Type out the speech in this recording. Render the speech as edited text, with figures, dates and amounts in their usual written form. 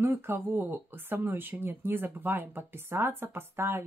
Ну и кого со мной еще нет, не забываем подписаться, поставить.